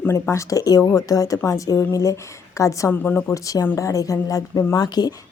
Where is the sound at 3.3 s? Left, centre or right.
Left.